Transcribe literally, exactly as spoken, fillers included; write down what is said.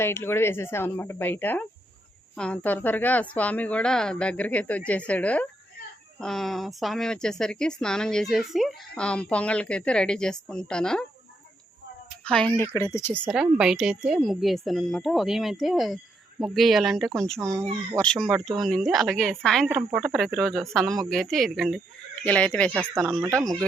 లైట్లు కూడా వేసేసామన్నమాట బయట. త్వర త్వరగా స్వామి కూడా దగ్గరికి అయితే వచ్చేసాడు. స్వామి వచ్చేసరికి స్నానం చేసేసి పొంగళ్ళకైతే రెడీ చేసుకుంటాను. హాయ్ అండి, ఇక్కడైతే చూసారా బయట అయితే ముగ్గు వేసాను అనమాట. ఉదయం అయితే ముగ్గు వేయాలంటే కొంచెం వర్షం పడుతూ ఉండింది. అలాగే సాయంత్రం పూట ప్రతిరోజు సన్న ముగ్గు అయితే ఇదిగండి ఇలా అయితే వేసేస్తాను అనమాట ముగ్గు.